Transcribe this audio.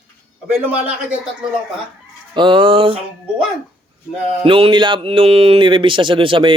Abay, lumalakad yan, tatlo lang pa. Oo. Isang buwan. Na Nung nirebisa siya doon sa may